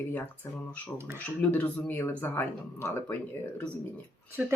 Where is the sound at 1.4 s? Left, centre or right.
Left.